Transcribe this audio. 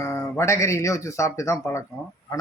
வடகரியிலையோ வச்சு சாப்பிட்டு தான் பழக்கம். ஆனால்.